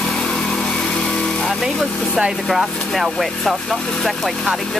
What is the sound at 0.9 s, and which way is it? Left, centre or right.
Vehicle, centre.